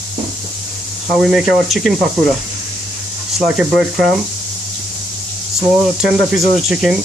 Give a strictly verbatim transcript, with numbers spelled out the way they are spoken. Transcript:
How we make our chicken pakora. It's like a breadcrumb, small tender piece of chicken.